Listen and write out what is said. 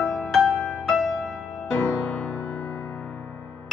(no speech)